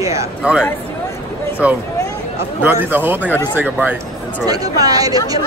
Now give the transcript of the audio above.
Yeah. Okay. So, do I eat the whole thing or just take a bite into it? Take a bite. If you